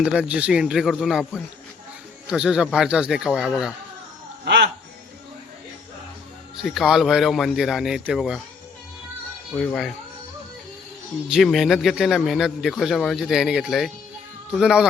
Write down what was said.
मंदिरात जशी एंट्री करतो ना आपण, तसेच हा बाहेरचाच देखावा आहे. हा बघा, श्री काल भैरव मंदिर. आणि ते बघा, होय बाय, जी मेहनत घेतली ना, मेहनत डेकोरेशन वाल्यांची, त्याने घेतलंय. तुझं नाव सांग.